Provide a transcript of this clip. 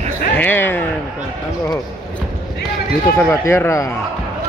Bien, comenzando Lito Salvatierra.